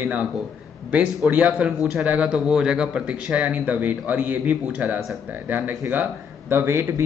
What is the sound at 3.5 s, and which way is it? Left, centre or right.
Speech, right.